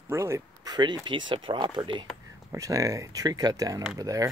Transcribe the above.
Really pretty piece of property. Fortunately, a tree cut down over there.